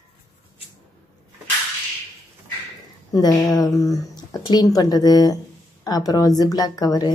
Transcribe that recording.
இந்த க்ளீன் பண்ணுறது, அப்புறம் ஜிப்லாக் கவரு.